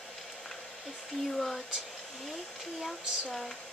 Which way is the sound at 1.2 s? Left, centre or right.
Centre.